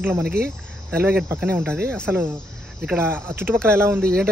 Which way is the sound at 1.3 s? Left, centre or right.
Centre.